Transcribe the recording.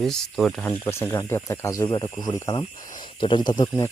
তো এটা 100% গ্যারান্টি আপনার কাজ হবে। এটা কুফুরি কালাম। তো এটা যদি আপনার কোনো।